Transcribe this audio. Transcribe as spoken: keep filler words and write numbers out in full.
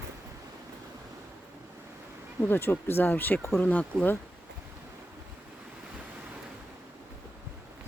Bu da çok güzel bir şey, korunaklı.